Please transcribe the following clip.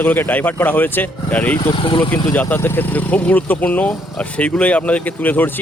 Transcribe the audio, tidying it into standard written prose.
Divert করা হয়েছে। আর এই তথ্যগুলো কিন্তু যাতায়াতের ক্ষেত্রে খুব গুরুত্বপূর্ণ, আর সেইগুলোই আপনাদেরকে তুলে ধরছি।